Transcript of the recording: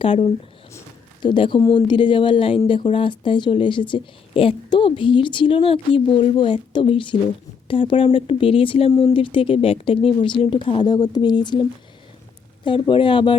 কারণ। তো দেখো মন্দিরে যাওয়ার লাইন দেখো রাস্তায় চলে এসেছে, এত ভিড় ছিল না কি বলবো, এত ভিড় ছিল। তারপরে আমরা একটু বেরিয়েছিলাম মন্দির থেকে, ব্যাগ ট্যাগ নিয়ে বসেছিলাম, একটু খাওয়া দাওয়া করতে বেরিয়েছিলাম। তারপরে আবার।